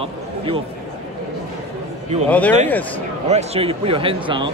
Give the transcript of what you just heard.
You will. Oh, there he is. All right, so you put your hands down.